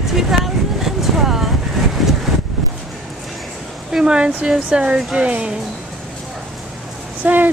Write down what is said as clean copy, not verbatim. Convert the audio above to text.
2012. Reminds me of Sarah Jane. Sarah.